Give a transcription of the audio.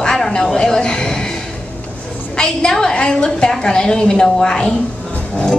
I don't know. Now I look back on it, I don't even know why.